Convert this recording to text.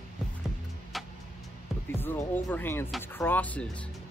With these little overhands, these crosses.